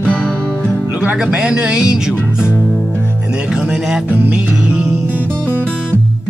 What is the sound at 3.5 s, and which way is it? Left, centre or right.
Music, centre.